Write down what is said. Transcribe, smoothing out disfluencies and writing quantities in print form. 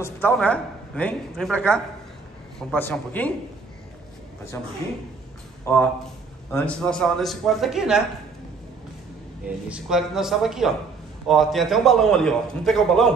Hospital, né? Vem, vem pra cá. Vamos passear um pouquinho? Passear um pouquinho? Ó, antes nós estávamos nesse quarto aqui, né? É nesse quarto que nós estávamos aqui, ó. Ó, tem até um balão ali, ó. Vamos pegar o balão?